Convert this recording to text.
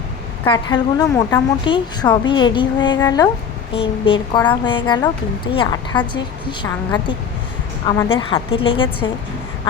কাঁঠালগুলো মোটামুটি সবই রেডি হয়ে গেল, এই বের করা হয়ে গেল। কিন্তু এই আঠা যে কি সাংঘাতিক আমাদের হাতে লেগেছে।